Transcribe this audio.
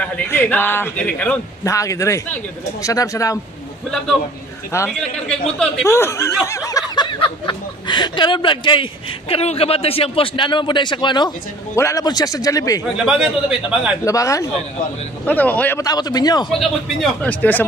Haligi, na diri karon. Nahagi dire. Sadam, sadam. Wala to. Ha? Sige lang kargay motor, di ba ninyo? Karon Brad kay karon kabantay siyang post na naman po dahil sa kuano. Wala na po siya sa Jollibee. Labangan to dapat, labangan. Labangan? Ano, oy, abot-abot to binyo. Wag abot pinyo. Basta sa.